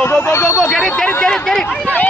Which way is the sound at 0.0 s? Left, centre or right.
Left.